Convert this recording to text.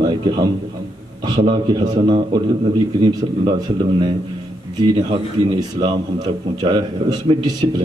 है कि हम अखलाक हसना और नबी करीम सल्लल्लाहु अलैहि वसल्लम ने दीन हक, दीन इस्लाम हम तक पहुँचाया है, उसमें डिसिप्लिन।